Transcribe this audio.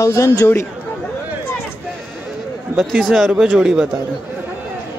1000 जोड़ी, 32,000 रुपये जोड़ी बता रहे हैं।